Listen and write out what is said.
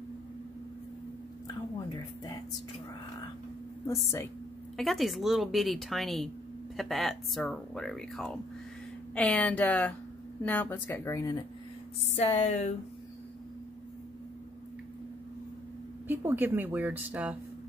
I wonder if that's dry. Let's see. I got these little bitty tiny pipettes or whatever you call them. And, no, it's got green in it. So, people give me weird stuff.